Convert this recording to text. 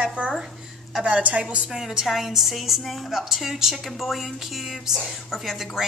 Pepper, about a tablespoon of Italian seasoning, about 2 chicken bouillon cubes, or if you have the